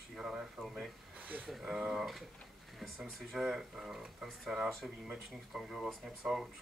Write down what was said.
Hrané filmy. Myslím si, že ten scénář je výjimečný v tom, že ho vlastně psal.